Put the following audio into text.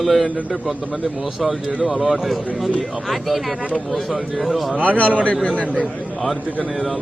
ఏంటంటే కొంతమంది మోసాలు చేయడం అలవాటు అయిపోయింది. అబద్ధాలు చెప్పడం, మోసాలు చేయడం బాగా అలవాటైపోయిందండి. ఆర్థిక నేరాలు.